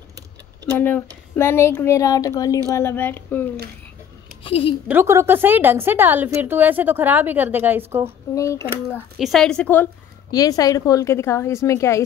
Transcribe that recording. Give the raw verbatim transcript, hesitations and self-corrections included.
मैंने मैंने एक विराट कोहली वाला बैट। रुक रुक, सही ढंग से डाल फिर, तू ऐसे तो खराब ही कर देगा इसको। नहीं करूंगा। इस साइड से खोल, ये साइड खोल के दिखा, इसमें क्या है।